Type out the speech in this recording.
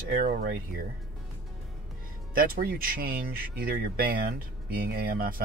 Arrow right here. That's where you change either your band, being AM, FM,